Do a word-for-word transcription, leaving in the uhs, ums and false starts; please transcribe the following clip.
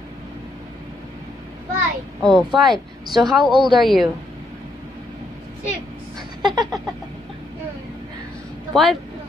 Five. Oh, five. So how old are you? Six. Mm. Five.